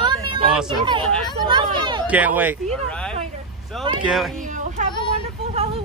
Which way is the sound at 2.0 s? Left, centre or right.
Centre.